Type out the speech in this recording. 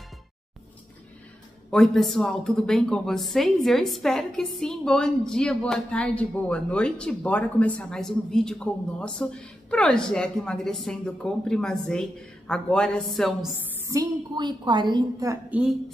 Oi, pessoal, tudo bem com vocês? Eu espero que sim. Bom dia, boa tarde, boa noite. Bora começar mais um vídeo com o nosso projeto Emagrecendo com Primazei. Agora são 5h40.